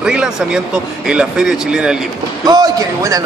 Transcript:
Relanzamiento en la Feria Chilena del Libro. ¡Ay, qué buena!